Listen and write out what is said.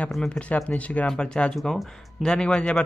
यहाँ पर मैं फिर से अपने इंस्टाग्राम पर जा चुका हूँ। जाने के बाद यहाँ पर।